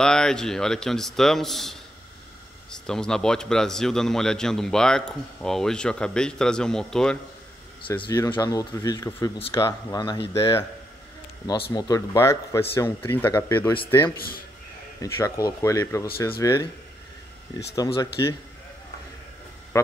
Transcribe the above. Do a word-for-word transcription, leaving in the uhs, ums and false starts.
Tarde, olha aqui onde estamos. Estamos na Bote Brasil dando uma olhadinha num barco. Ó, hoje eu acabei de trazer o motor. Vocês viram já no outro vídeo que eu fui buscar lá na Ridea o nosso motor do barco. Vai ser um trinta H P dois tempos. A gente já colocou ele aí para vocês verem. E estamos aqui para